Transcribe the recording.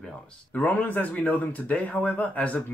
Be honest. The Romulans as we know them today, however, as of